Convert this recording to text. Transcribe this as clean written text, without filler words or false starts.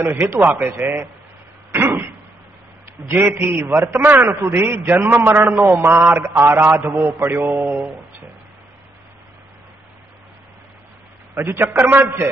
એનો હેતુ આપે છે, જેથી વર્તમાન સુધી જન્મ મરણનો માર્ગ આરાધવો પડ્યો છે. હજુ ચક્કરમાં જ છે.